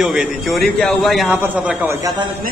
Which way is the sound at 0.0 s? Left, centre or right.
Centre.